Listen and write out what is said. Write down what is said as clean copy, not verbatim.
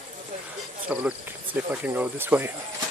Let's have a look, see if I can go this way.